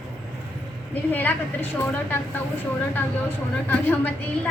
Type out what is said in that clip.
ನೀವು ಹೇಳಾಕತ್ರಿ ಶೋಡೌಟ್ ಆಗ್ತಾವು, ಶೋಡೌಟ್ ಆಗ್ಯಾವ, ಶೋಡೌಟ್ ಆಗ್ಯಾವ. ಮತ್ತು ಇಲ್ಲ.